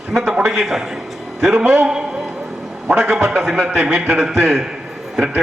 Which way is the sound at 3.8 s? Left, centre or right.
Right.